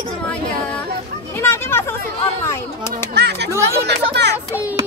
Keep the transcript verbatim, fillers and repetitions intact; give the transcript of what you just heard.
Semuanya. Ini nanti masuk SIM online. Pak, saya juga mau masuk, Pak.